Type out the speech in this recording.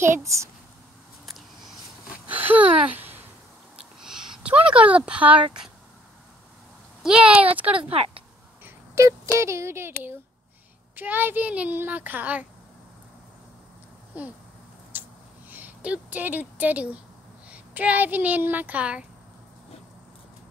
Kids. Huh. Do you want to go to the park? Yay, let's go to the park. Do do do do do. Driving in my car. Do do do do do. Driving in my car.